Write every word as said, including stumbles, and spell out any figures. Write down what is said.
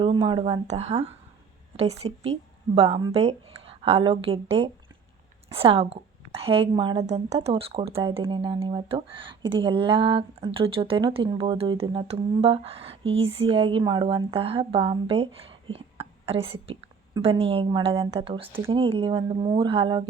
ಮಾಡುವಂತಹ ರೆಸಿಪಿ ಬಾಂಬೆ ಆಲೂಗೆಡ್ಡೆ ಸಾಗು ಹೇಗೆ ಮಾಡೋದಂತ ತೋರಿಸ್ಕೊಡ್ತಾ ಇದ್ದೀನಿ ನಾನಿವತ್ತು. ಇದು ಎಲ್ಲದ್ರ ಜೊತೆನೂ ತಿನ್ಬೋದು. ಇದನ್ನು ತುಂಬ ಈಸಿಯಾಗಿ ಮಾಡುವಂತಹ ಬಾಂಬೆ ರೆಸಿಪಿ. ಬನ್ನಿ ಹೇಗೆ ಮಾಡೋದಂತ ತೋರಿಸ್ತಿದ್ದೀನಿ. ಇಲ್ಲಿ ಒಂದು ಮೂರು ಆಲೂಗೆಡ್ಡೆ.